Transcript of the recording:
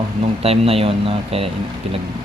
Nung time na yon na kaya pinag.